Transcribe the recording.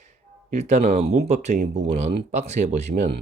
일단은 문법적인 부분은 박스에 보시면.